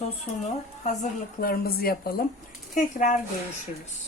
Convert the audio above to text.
Sosunu hazırlıklarımızı yapalım. Tekrar görüşürüz.